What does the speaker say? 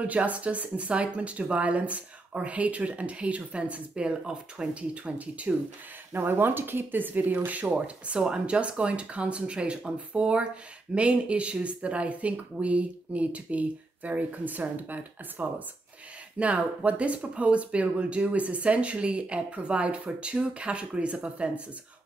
Justice, Incitement to Violence or Hatred and Hate Offences Bill of 2022. Now, I want to keep this video short, so I'm just going to concentrate on four main issues that I think we need to be very concerned about as follows. Now, what this proposed bill will do is essentially provide for two categories of offences.